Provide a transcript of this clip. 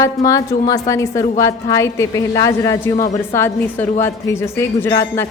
ગુજરાતમાં ચોમાસાની શરૂઆત થાય તે પહેલાં જ રાજ્યમાં વરસાદની શરૂઆત થઈ જશે. ગુજરાતના